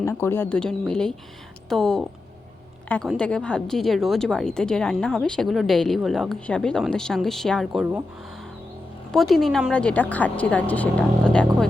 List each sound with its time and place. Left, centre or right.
0.0 s a woman's voice: centre
9.1 s a woman's voice: centre